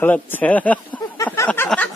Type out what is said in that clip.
Che.